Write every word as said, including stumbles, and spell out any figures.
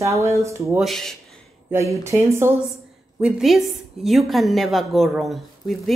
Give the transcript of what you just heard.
Towels to wash your utensils. With this, you can never go wrong. With this.